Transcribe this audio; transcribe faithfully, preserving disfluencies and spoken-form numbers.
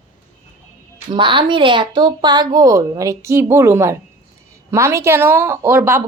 মামির এত পাগল, মানে কি বলুম আর। মামি কেন ওর বাবু।